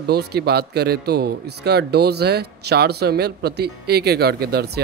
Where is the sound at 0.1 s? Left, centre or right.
Right.